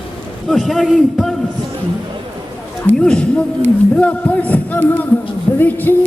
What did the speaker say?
Koszalin Polski. Już była polska mowa, były czynne.